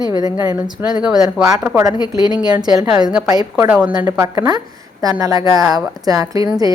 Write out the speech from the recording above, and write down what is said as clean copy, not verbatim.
ఈ విధంగా నేను ఉంచుకున్నాను. ఇదిగో దానికి వాటర్ పోవడానికి క్లీనింగ్ ఏం చేయాలంటే ఆ విధంగా పైప్ కూడా ఉందండి పక్కన, దాన్ని అలాగా క్లీనింగ్.